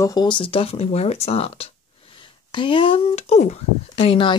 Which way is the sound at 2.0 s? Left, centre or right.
Left.